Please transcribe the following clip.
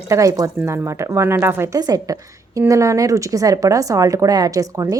మెత్తగా అయిపోతుంది అనమాట. 1.5 అయితే సెట్. ఇందులోనే రుచికి సరిపడా సాల్ట్ కూడా యాడ్ చేసుకోండి.